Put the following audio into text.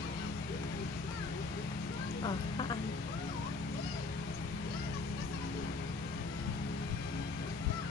Oh, haan.